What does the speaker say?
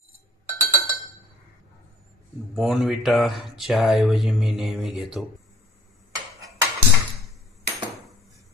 बोर्नव्हिटा चहाऐवजी मी नेहमी घेतो.